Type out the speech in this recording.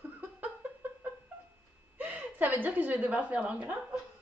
Ça veut dire que je vais devoir faire l'engrain?